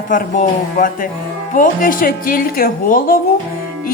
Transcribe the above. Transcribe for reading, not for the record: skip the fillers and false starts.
Фарбовувати. Поки що тільки голову.